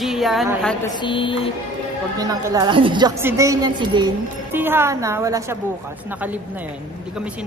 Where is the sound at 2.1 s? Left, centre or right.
Centre.